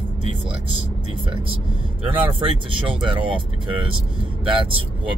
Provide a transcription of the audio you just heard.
Defects. They're not afraid to show that off because that's what